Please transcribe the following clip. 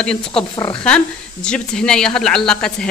غادي نثقب في الرخام. جبت هنايا هاد العلاقات.